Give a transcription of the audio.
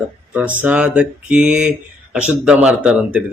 ಪ್ರಸಾದಕ್ಕೆ ಅಶುದ್ಧ ಮಾಡ್ತಾರಂತೇಳಿ.